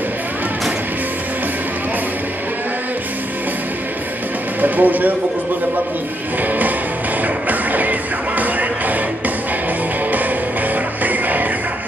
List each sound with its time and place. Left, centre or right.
4.6 s speech: right
7.4 s music: right
10.7 s music: right